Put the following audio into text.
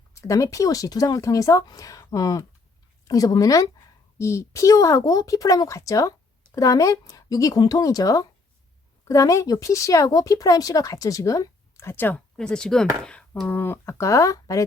그 다음에 POC 두 삼각형에서 여기서 보면은 이 PO하고 P'하고 같죠? 그 다음에 여기 공통이죠. 그 다음에 요 PC하고 P'C가 같죠, 지금? 같죠? 그래서 지금 아까 말했.